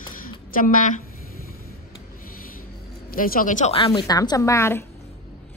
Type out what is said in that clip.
130. Đây cho cái chậu A18 130 đây.